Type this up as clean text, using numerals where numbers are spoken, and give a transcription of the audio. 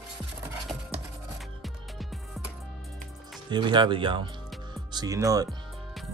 Here we have it, y'all. So you know it.